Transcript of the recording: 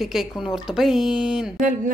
كيكونوا رطبين.